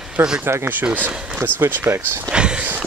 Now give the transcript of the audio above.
Perfect hiking shoes with switchbacks.